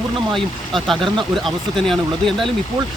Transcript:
പൂർണ്ണമായും തകർന്ന ഒരു അവസ്ഥ തന്നെയാണ് ഉള്ളത്. എന്തായാലും ഇപ്പോൾ